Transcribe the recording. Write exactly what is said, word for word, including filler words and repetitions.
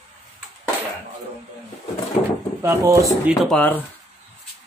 Yan. Tapos dito par,